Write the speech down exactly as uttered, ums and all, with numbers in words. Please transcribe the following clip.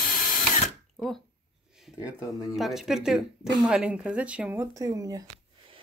О. Это нанимает Так, теперь ты, ты маленькая. Зачем? Вот ты у меня.